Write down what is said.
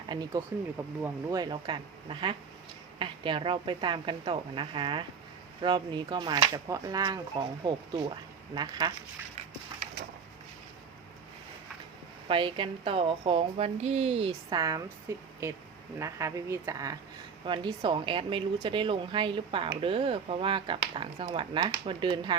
อันนี้ก็ขึ้นอยู่กับดวงด้วยแล้วกันนะคะ อ่ะเดี๋ยวเราไปตามกันต่อนะคะ รอบนี้ก็มาเฉพาะล่างของ 6 ตัวนะคะ ไปกันต่อของวันที่ 31 นะคะพี่ๆจ๋าวันที่ 2 แอดไม่รู้จะได้ลงให้หรือเปล่าเด้อเพราะว่ากลับต่างจังหวัดนะวันเดินทาง